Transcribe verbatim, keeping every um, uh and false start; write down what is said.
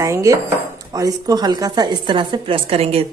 आएंगे और इसको हल्का सा इस तरह से प्रेस करेंगे।